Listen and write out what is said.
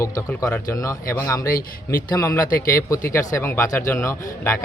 দখল করার জন্য এবং আমরা এই মিথ্যা মামলা থেকে প্রতিকার এবং বাঁচার জন্য ঢাকা।